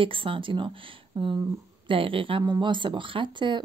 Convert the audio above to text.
1 سانت اینو دقیقا مماس با خط.